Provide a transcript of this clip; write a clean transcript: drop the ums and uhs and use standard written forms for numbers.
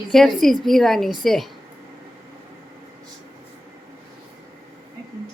ખેપસી જ પીવાની છે.